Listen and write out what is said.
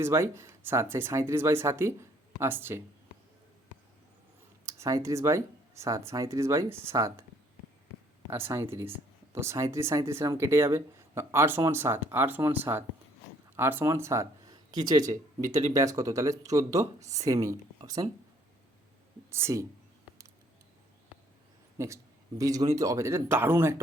By 7, সেই 37 by 7ই আসছে। 37 by 7, 37 by 7 আর 37, তো 37 37 এরকম কেটে যাবে। আর সমান 7, আর সমান 7, আর সমান 7। কী চেয়েছে? বৃত্তটির ব্যাস কত? তাহলে 14 semi, option C. Next, বীজগণিত অভেদ, এটা দারুণ একটা।